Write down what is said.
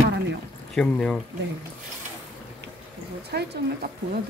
잘하네요. 귀엽네요. 네. 그래서 차이점을 딱 보여드리면.